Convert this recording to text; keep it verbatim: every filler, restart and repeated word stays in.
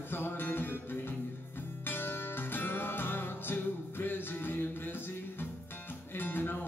Thought it could be. Oh, too busy and busy, and you know.